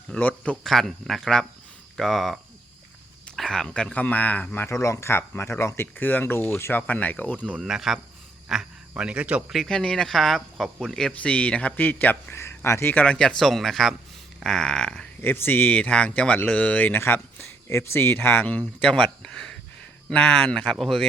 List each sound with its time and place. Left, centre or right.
0.1 s speech: centre
0.6 s speech: centre
3.9 s speech: left
4.7 s speech: left
6.8 s speech: left
7.6 s speech: centre
8.4 s a sound: centre
9.0 s speech: centre
9.6 s speech: centre; by 12.4 s left
12.4 s speech: left
12.9 s speech: centre
15.2 s speech: left
15.8 s speech: centre; by 18.5 s left
18.5 s speech: centre